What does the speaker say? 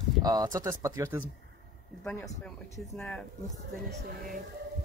A co to jest patriotyzm? Dbanie o swoją ojczyznę, nie wstydzenie się jej.